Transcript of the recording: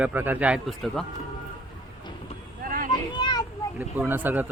सगळ्या प्रकारचे आहेत पुस्तकं. इकडे पूर्ण सगळं.